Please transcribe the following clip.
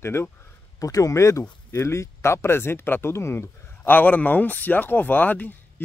Entendeu? Porque o medo, ele tá presente para todo mundo. Agora, não se acovarde.